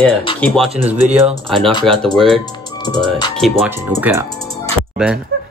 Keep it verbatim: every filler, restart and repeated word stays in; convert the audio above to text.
Yeah, keep watching this video. I know I forgot the word, but keep watching, no cap. Ben.